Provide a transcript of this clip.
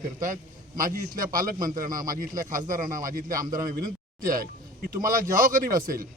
फिरतायत. माझी इथल्या पालकमंत्र्यांना, माझी इथल्या खासदारांना, माझी इथल्या आमदारांना विनंती आहे की तुम्हाला जेव्हा कधी असेल.